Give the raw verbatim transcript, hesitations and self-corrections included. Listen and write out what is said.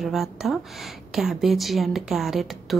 తర్వాత cabbage and carrot.